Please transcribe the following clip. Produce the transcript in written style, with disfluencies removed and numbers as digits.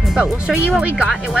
But we'll show you what we got. It was